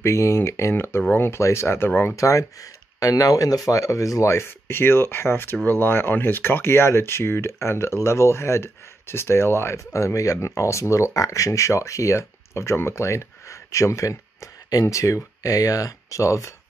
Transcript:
Being in the wrong place at the wrong time, and now in the fight of his life, he'll have to rely on his cocky attitude and level head to stay alive. And then we get an awesome little action shot here of John McClane jumping into a sort of